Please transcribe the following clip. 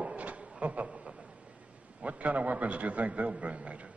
What kind of weapons do you think they'll bring, Major?